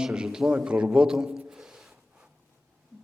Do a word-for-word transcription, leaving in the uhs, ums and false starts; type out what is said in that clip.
Житло і про роботу.